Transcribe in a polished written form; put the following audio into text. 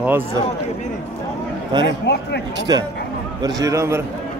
Hozir. Qani? Ikkita. Bir jiyron, bir.